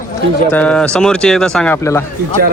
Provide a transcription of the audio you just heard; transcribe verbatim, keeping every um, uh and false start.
तर समोरची एकदा सांगा आपल्याला.